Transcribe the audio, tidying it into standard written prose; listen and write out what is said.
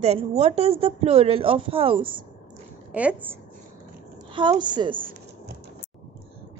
Then what is the plural of house? It's houses.